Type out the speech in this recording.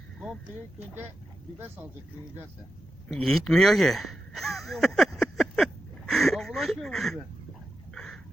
Komple ilk önce dibe salacaksın giderse. Gitmiyor ki. Gitmiyor mu? Ya bulaşmıyor mu dibe?